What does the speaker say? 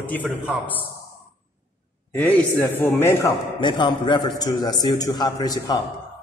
Different pumps. Here is the full main pump. Main pump refers to the CO2 high pressure pump.